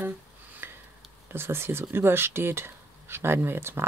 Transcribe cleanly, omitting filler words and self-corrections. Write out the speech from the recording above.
Das, was hier so übersteht, schneiden wir jetzt mal